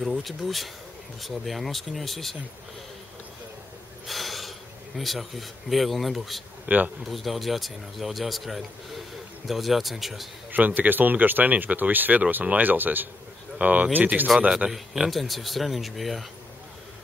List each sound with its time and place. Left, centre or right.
0.0 s speech: centre
4.1 s speech: centre
6.6 s speech: right
7.1 s speech: centre
10.5 s speech: right
14.7 s speech: centre